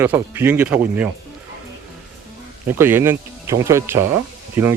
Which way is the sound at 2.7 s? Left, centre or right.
Centre.